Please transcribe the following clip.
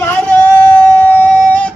Bharat.